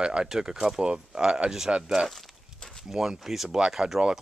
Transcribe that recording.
I took a couple of, I just had that one piece of black hydraulic